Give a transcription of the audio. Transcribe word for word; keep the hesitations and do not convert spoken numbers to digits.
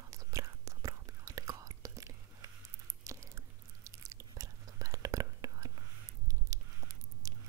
Uno sprazzo proprio, un ricordo di neve. Però è stato bello per un giorno.